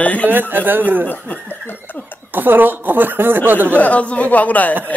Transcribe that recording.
Qof dadka loo dalbaday. Subag waxaa ku dhacay.